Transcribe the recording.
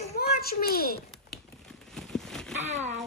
Watch me. Ah.